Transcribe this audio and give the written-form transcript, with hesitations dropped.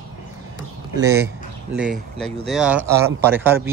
Le ayudé a emparejar bien.